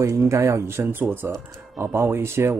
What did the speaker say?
应该要以身作则啊，把我一些。